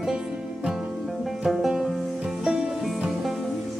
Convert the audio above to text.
(no speech)